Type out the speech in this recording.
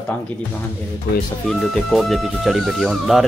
تنگ کیتی پئے ہن، اے کوئی سفیل دے اتے کوپ دے پچھے چڑھی ٻیٹھی، ہݨ ݙر۔